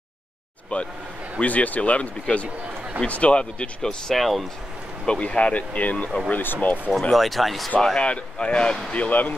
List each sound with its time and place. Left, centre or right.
0.7 s speech: left
4.1 s speech: centre
5.0 s speech: centre; by 6.8 s left
6.9 s speech: centre
8.0 s speech: left